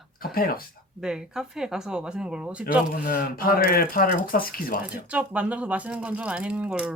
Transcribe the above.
카페에 갑시다. 네, 카페에 가서 마시는 걸로. 직접 여러분은 파를 혹사시키지 마세요. 직접 만들어서 마시는 건 좀 아닌 걸로.